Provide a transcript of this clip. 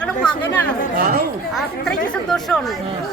മകനാണ്, അത്രയ്ക്ക് സന്തോഷമാണ്.